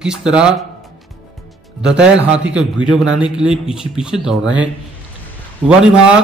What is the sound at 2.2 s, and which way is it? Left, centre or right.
Speech, centre.